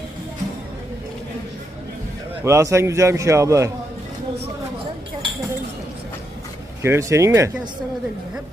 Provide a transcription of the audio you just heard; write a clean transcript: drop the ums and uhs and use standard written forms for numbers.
Burası güzelmiş ya abla. Kereviz senin mi? Kestane de güzel. Hep.